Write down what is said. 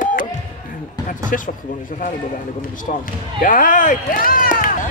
Hij heeft een zesvak gewonnen, dus daar gaat het uiteindelijk om de stand. Kijk! Ja!